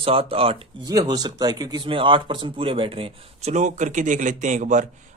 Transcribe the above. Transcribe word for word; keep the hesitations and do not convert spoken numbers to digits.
सात आठ, ये हो सकता है क्योंकि इसमें आठ परसेंट पूरे बैठ रहे हैं। चलो करके देख लेते हैं एक बार।